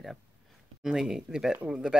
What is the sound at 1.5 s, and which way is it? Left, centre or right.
Speech, right.